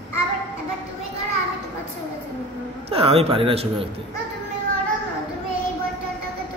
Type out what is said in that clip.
আবার তুমি করো, আমি তোমার সঙ্গে সঙ্গে করবো। না, আমি পারি না ছবি আঁকতে। না, তুমি করো না, তুমি এই বোতলটাকে।